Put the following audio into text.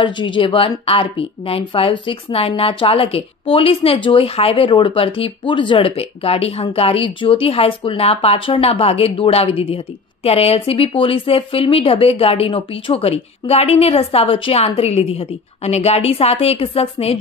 GJ 1 RP 9569ના ચાલકે પોલીસને જોઈ હાઈવે રોડ પરથી પૂર ઝડપે ગાડી હંકારી જ્યોતિ હાઈસ્કૂલના પાછળના ભાગે દોડાવી દીધી હતી. ત્યારે એલસીબી પોલીસે ફિલ્મી ઢબે ગાડીનો પીછો કરી ગાડીને રસ્તા વચ્ચે આંતરી લીધી હતી અને ગાડી સાથે એક શખ્સને.